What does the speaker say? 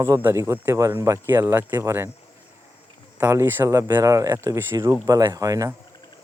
নজরদারি করতে পারেন বা খেয়াল রাখতে পারেন, তাহলে ইনশাল্লাহ ভেড়ার এত বেশি রোগ বালাই হয় না।